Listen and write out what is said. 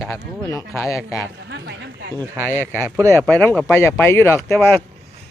าศโอ้ยเนาะขายอากาศ ขายอากาศผู้ใดอยากไปน้ำกับไปอยากไปอยู่ดอก แต่ว่า